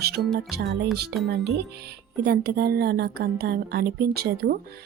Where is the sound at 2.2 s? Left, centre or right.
Right.